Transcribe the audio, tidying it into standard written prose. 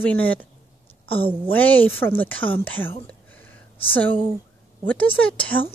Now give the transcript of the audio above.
it away from the compound. So what does that tell